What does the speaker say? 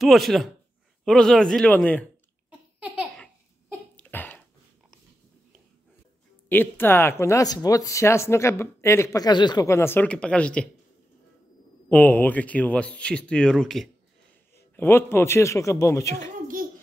Точно. Розово-зеленые. Итак, у нас вот сейчас, ну-ка, Элик, покажи, сколько у нас руки, покажите. Ого, какие у вас чистые руки. Вот получилось сколько бомбочек.